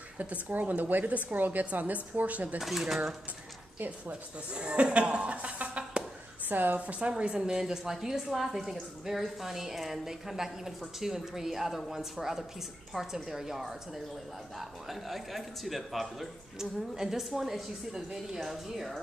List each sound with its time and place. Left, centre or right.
0.2 s a woman's voice: right
2.6 s speech: centre
4.1 s speech: right
6.4 s a woman's voice: right
6.9 s speech: right
7.3 s speech: centre